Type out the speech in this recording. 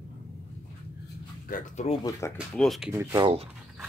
Как трубы, так и плоский металл.